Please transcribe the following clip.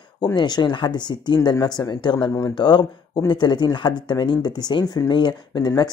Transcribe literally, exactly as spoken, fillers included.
ومن عشرين لحد ستين ده ال maximum internal moment arm، ومن تلاتين لحد تمانين ده تسعين في المية من ال max.